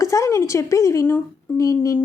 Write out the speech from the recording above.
ఒకసారి నేను చెప్పేది విను. నేను నిన్ను.